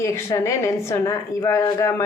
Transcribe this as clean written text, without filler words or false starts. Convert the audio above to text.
ಎಕ್ಸ್ಟ್ರಾನೇ ನೆನೆಸೋಣ ಇವಾಗ.